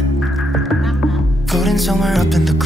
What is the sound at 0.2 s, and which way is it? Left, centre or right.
Music, centre.